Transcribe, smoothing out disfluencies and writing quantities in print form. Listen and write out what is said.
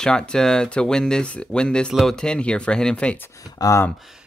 Shot to win this little tin here for Hidden Fates.